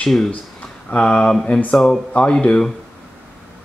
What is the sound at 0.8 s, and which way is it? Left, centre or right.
Speech, left.